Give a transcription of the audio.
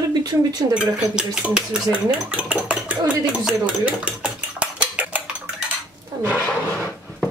Bütün bütün de bırakabilirsiniz üzerine. Öyle de güzel oluyor. Tamam.